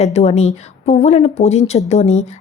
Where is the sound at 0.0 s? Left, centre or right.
Left.